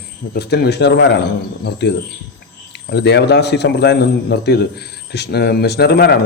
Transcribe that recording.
Christian മിഷണറിമാരാണ് നിർത്തിയത്. അത് ദേവദാസി സമ്പ്രദായം നിർത്തിയത് മിഷണറിമാരാണ്.